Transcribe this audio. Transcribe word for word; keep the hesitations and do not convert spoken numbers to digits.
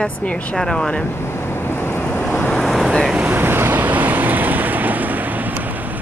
Casting your shadow on him. There.